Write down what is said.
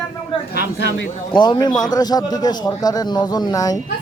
কওমি মাদ্রাসার দিকে সরকারের নজর নাই।